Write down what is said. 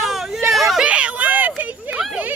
Big one, T shit, bitch.